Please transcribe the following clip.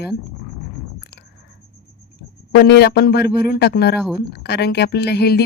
पनीर आपण भरभरून टाकणार आहोत, कारण की आपल्याला हेल्दी.